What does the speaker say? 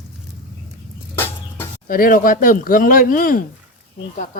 ตอนนี้เราก็เติมเครื่องเลย ปรุงกะ